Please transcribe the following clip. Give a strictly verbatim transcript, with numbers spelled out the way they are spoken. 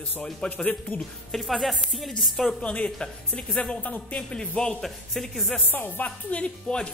Pessoal, ele pode fazer tudo. Se ele fazer assim, ele destrói o planeta. Se ele quiser voltar no tempo, ele volta. Se ele quiser salvar, tudo ele pode.